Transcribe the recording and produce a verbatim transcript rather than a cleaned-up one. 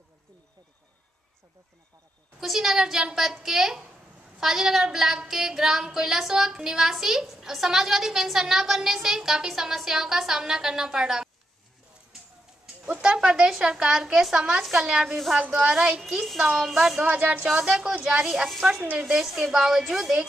कुशीनगर जनपद के फाजिलनगर ब्लॉक के ग्राम कोइलासवा निवासी समाजवादी पेंशन न बनने से काफी समस्याओं का सामना करना पड़ रहा। उत्तर प्रदेश सरकार के समाज कल्याण विभाग द्वारा इक्कीस नवंबर दो हज़ार चौदह को जारी स्पष्ट निर्देश के बावजूद एक।